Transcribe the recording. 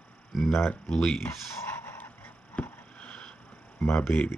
Not least, my baby.